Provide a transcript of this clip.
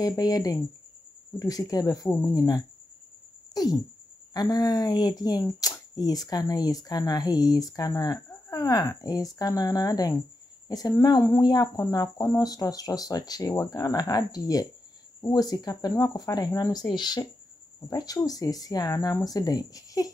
Ɛbɛyɛ dɛn? Wode wo sika bɛfa wɔn nyinaa. Ei! Anaa ɛyɛ deɛn? Ɛyɛ sika na ɛyɛ sika na hey, ɛyɛ sika na ah, ɛyɛ sika na anaa dɛn? Ɛsɛ mmaa a wɔn ho yɛ akɔnnɔ akɔnnɔ sorɔsorɔ sɔkyee wɔ Ghana ha deɛ, wowɔ sika pɛ na wakɔfa ne hwena no sɛ ɛhye. Ɔbɛkye wo seesie a anaa mo se dɛn?